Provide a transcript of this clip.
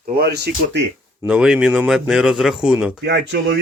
Товариші коти. Новий мінометний розрахунок. П'ять чоловік.